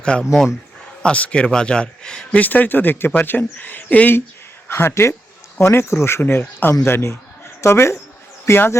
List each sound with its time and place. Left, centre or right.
0.0 s speech: centre
2.4 s speech: left
4.7 s speech: left
6.2 s speech: left
7.6 s speech: left
8.4 s speech: left